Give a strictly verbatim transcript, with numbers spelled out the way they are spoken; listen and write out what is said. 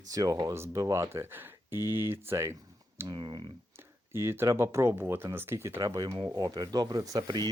Цього збивати. І цей. м, І треба пробувати, наскільки треба йому опір. Добре, це приїде.